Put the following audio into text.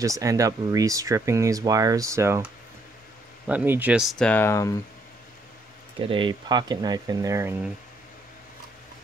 Just end up re-stripping these wires, so let me just get a pocket knife in there and